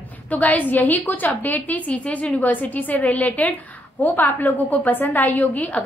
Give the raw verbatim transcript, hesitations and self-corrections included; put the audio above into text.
तो गाइज यही कुछ अपडेट थी सीसीएस यूनिवर्सिटी से रिलेटेड। होप आप लोगों को पसंद आई होगी। अगर